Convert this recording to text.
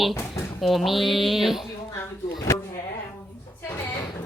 โอ้มี มีห้องน้ำในตัวคนแพ้ ใช่ไหม